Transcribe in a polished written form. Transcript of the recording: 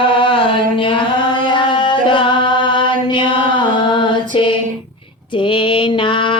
ધન્ય ધન્ય છે. જેના.